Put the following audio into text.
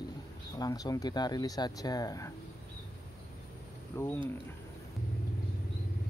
Langsung kita rilis saja. Lung.